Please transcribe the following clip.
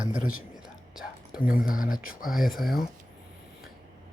만들어집니다. 자, 동영상 하나 추가해서요.